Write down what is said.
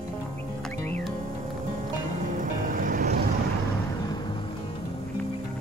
(no speech)